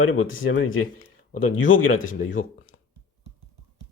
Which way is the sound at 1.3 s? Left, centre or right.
Left.